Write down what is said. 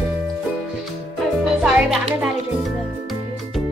I'm so sorry, but I'm about to drink the juice.